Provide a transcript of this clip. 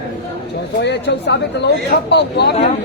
ကျော်စောရဲ့ချုပ်စားပစ်တစ်လုံးထပ်ပေါက်သွားပြန်။